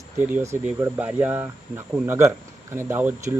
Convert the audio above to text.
તે દિવસે દેવગઢ બારિયા, નાકુ નગર અને દાહોદ જિલ્લો.